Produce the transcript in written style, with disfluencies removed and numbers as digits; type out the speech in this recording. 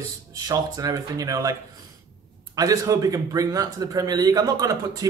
Shots and everything, you know, like, I just hope he can bring that to the Premier League. I'm not going to put too